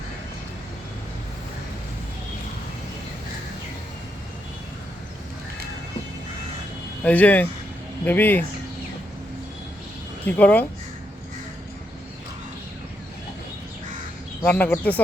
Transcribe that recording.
এই যে বেবি, কি করো? রান্না করতেছ?